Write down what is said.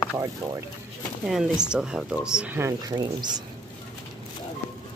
Cardboard. And they still have those hand creams.